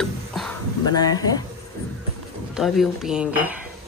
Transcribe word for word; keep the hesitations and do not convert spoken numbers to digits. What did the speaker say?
बनाया है, तो अभी वो पियेंगे।